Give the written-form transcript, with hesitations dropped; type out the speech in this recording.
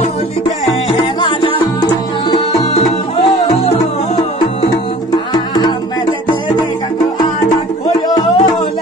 राजा। मैं।